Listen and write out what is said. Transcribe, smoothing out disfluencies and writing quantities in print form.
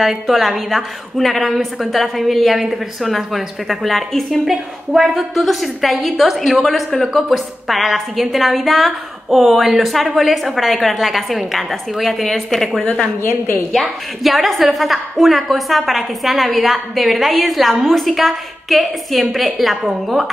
De toda la vida, una gran mesa con toda la familia, 20 personas, bueno, espectacular. Y siempre guardo todos esos detallitos y luego los coloco pues para la siguiente Navidad o en los árboles o para decorar la casa y me encanta, así voy a tener este recuerdo también de ella. Y ahora solo falta una cosa para que sea Navidad de verdad y es la música, que siempre la pongo.